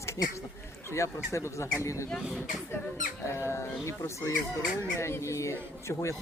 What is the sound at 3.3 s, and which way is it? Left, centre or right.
Speech, left.